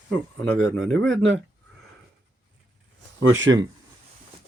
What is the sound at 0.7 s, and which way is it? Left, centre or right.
Speech, right.